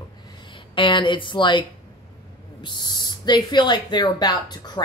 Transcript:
And it's like they feel like they're about to crack.